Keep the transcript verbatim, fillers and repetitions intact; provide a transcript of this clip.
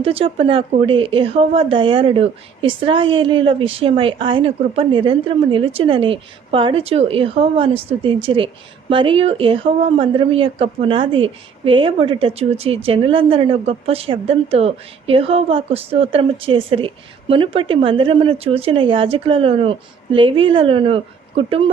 చొప్పున కూడి, యెహోవా దయాళుడు, ఇశ్రాయేలీయుల విషయమై ఆయన కృప నిరంతరము నిలుచునని పాడుచు యెహోవాను స్తుతించిరి. మరియు యెహోవా మందిరము యొక్క పునాది వేయబడుట చూచి జనులందరూ గొప్ప శబ్దంతో యెహోవాకు స్తోత్రము చేసిరి. మునుపటి మందిరమును చూచిన యాజకులలోను లేవీయులలోను కుటుంబ.